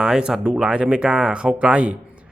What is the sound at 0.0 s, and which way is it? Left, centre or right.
Speech, centre.